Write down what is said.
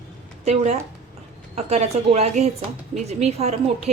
तेवढ्या आकाराचा गोळा घ्यायचा. मी फार मोठे.